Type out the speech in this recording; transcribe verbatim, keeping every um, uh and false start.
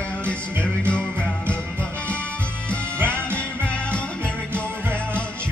It's a merry-go-round of love. Round and round the merry-go-round.